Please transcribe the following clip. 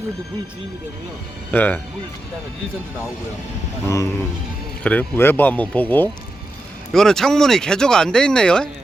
물 주입이 되고요. 예. 물 그다음에 릴선도 나오고요. 그래요? 외부 한번 보고. 이거는 창문이 개조가 안 돼 있네요.